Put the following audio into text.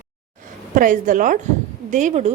Praise the Lord. దేవుడు.